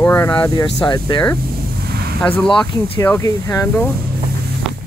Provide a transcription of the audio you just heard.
Or on either side there. Has a locking tailgate handle.